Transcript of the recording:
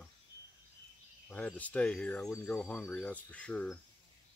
If I had to stay here, I wouldn't go hungry, that's for sure.